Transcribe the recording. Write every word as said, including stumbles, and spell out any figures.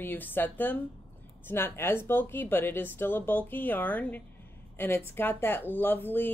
You've set them. It's not as bulky, but it is still a bulky yarn, and it's got that lovely